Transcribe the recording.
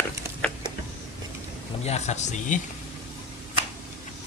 น้ำยาขัดสี